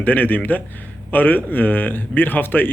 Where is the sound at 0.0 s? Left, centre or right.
Left.